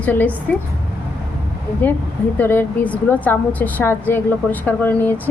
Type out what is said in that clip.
চলে এসেছি। এই যে ভিতরের বীজগুলো চামচের সাহায্যে এগুলো পরিষ্কার করে নিয়েছি।